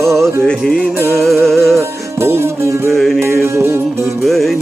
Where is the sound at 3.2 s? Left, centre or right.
Right.